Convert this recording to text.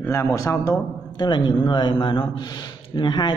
Là một sao tốt, tức là những người mà nó hai.